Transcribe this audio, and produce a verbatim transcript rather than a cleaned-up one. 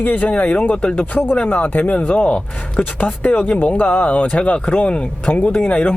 내비게이션이나 이런 것들도 프로그램화 되면서 그 주파수 대역이 뭔가 어 제가 그런 경고등이나 이런